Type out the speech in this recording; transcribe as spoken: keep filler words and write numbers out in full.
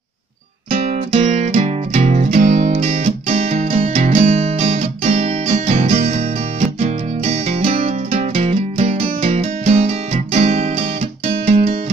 (no speech)